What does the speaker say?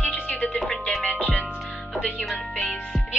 Teaches you the different dimensions of the human face. If you